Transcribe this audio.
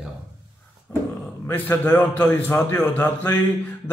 Misle da je on to izvadio odatle i da